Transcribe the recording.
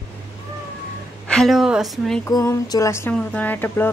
Hello, আসসালামু আলাইকুম, চলে আসলাম নতুন একটা ব্লগ।